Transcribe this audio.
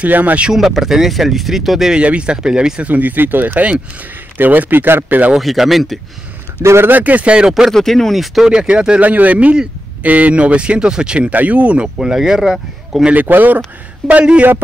Se llama Shumba, pertenece al distrito de Bellavista. Bellavista es un distrito de Jaén. Te voy a explicar pedagógicamente. De verdad que este aeropuerto tiene una historia que data del año de 1981, con la guerra con el Ecuador. Valía.